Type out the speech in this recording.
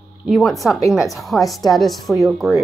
You want something that's high status for your group.